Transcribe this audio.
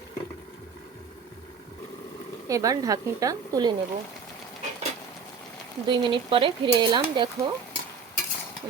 এবার ঢাকনিটা তুলে নেব। 2 মিনিট পরে ফিরে এলাম। দেখো।